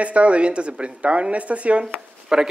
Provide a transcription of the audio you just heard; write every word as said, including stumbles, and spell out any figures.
Estado de viento se presentaba en una estación para que